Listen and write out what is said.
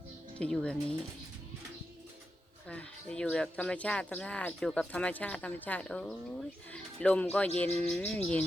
จะอยู่แบบนี้ ค่ะจะอยู่แบบธรรมชาติธรรมชาติอยู่กับธรรมชาติธรรมชาติโอ้ยลมก็เย็นเย็น